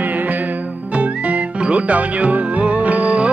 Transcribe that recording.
ရိုးတောင်ညို။